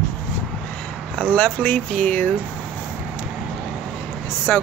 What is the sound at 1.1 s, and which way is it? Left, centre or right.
Speech, left.